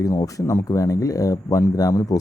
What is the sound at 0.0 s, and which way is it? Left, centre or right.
Speech, left.